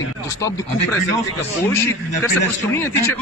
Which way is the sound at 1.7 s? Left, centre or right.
Centre.